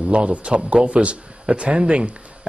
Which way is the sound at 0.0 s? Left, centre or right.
Right.